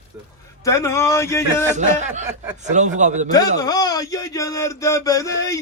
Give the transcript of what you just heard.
Tenha gecelerde, Sıra Ufuk abi de. Mehmet abi. Tenha gecelerde ben.